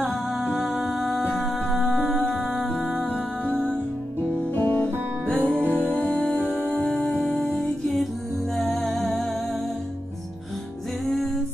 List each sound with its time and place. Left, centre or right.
0.3 s music: centre
4.6 s guitar: left
5.3 s music: right
6.2 s music: left
8.7 s music: centre